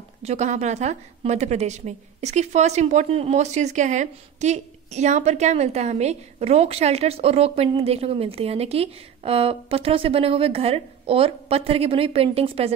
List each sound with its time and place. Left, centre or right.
0.2 s a woman's voice: right